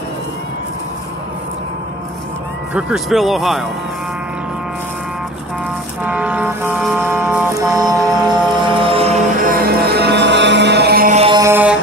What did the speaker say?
Kirkersville, Ohio.